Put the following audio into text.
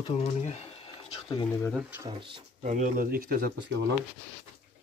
Bu tomoniga chiqdik, endi bu yerdan chiqamiz. Mana bu yoqlarda ikkita zapaska bilan.